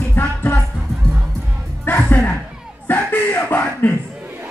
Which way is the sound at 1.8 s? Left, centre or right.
Left.